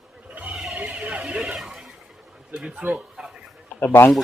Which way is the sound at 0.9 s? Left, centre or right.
Right.